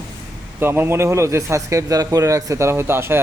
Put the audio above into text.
তো আমার মনে হলো যে সাবস্ক্রাইব যারা করে রাখছে তারা হয়তো আশায়।